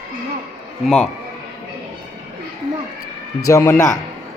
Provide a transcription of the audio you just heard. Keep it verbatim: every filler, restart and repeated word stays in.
મ. જમના.